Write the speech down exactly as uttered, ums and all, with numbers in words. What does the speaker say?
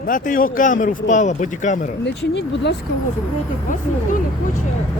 На ти його камеру впала, бодікамера. Не чиніть, будь ласка, опору. Вас ніхто не хоче.